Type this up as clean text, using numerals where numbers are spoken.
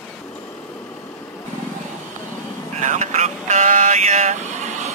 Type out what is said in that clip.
నమ తృప్తాయ.